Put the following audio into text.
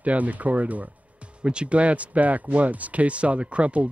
Down the corridor. When she glanced back once, Case saw the crumpled